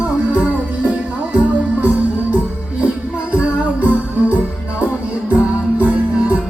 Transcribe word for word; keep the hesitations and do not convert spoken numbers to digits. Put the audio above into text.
เอาที่เขาเอามาปลูกอีกมะนาวมาปลูกน้องเห็นว่าไปนา